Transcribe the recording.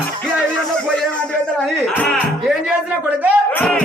ఈ 5 గంటల పోయేమంటే పెడతారు అని ఏం చేసిన కొడుకు?